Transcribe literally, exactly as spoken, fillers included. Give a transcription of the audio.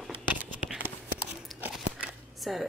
So